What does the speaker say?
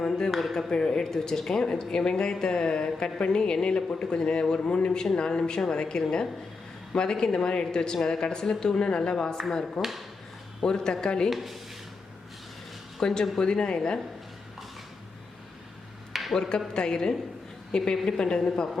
வந்து ஒரு கப் எடுத்து வச்சுருக்கேன். வெங்காயத்தை கட் பண்ணி எண்ணெயில் போட்டு கொஞ்சம் நேரம் ஒரு 3 நிமிஷம் 4 நிமிஷம் வதக்கிடுங்க. வதக்கி இந்த மாதிரி எடுத்து வச்சுருங்க. அதை கடைசியில் தூவினா நல்லா வாசமாக இருக்கும். ஒரு தக்காளி, கொஞ்சம் புதினா இலை, ஒரு கப் தயிர். இப்போ எப்படி பண்ணுறதுன்னு பார்ப்போம்.